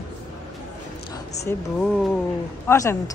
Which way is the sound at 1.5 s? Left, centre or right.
Centre.